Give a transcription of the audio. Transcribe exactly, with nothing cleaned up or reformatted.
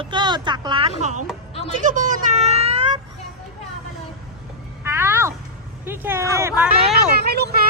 เกอร์จากร้านของจิกโบนัส อ้าว พี่เค มาเร็วให้ลูกค้า